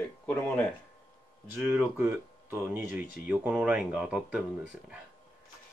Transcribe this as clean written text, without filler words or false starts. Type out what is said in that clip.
これもね、16と21横のラインが当たってるんですよね。